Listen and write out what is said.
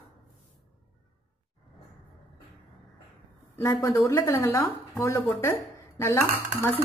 நான் இப்போ இந்த உருளைக்கிழங்கெல்லாம் பவுலில் போட்டு நல்லா மசிச்சு.